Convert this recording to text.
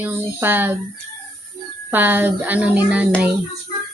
Yung pag ano ni nanay.